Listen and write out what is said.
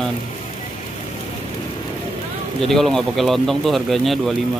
Jadi kalau nggak pakai lontong tuh harganya 25.